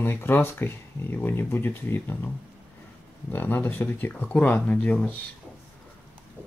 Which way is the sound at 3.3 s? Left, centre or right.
Left.